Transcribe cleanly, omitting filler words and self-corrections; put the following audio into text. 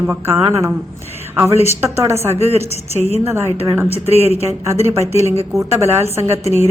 കാണണം. അവൾ ഇഷ്ടത്തോടെ സഹകരിച്ച് ചെയ്യുന്നതായിട്ട് വേണം ചിത്രീകരിക്കാൻ. അതിന് പറ്റിയില്ലെങ്കിൽ കൂട്ടബലാത്സംഗത്തിന്.